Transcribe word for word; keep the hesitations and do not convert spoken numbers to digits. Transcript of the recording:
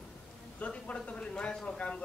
जतिपटक तपाईँले नयाँसँग काम।